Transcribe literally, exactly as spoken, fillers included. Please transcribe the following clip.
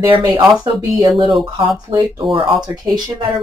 There may also be a little conflict or altercation that